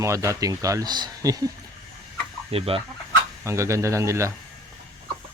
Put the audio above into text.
Mga dating cals. 'Di ba? Ang gaganda na nila.